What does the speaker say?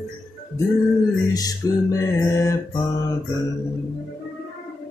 दिल इश्क में है पागल।